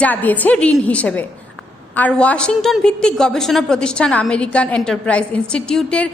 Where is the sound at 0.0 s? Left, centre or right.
Centre.